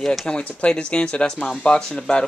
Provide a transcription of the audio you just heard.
Yeah, can't wait to play this game. So that's my unboxing of Battle.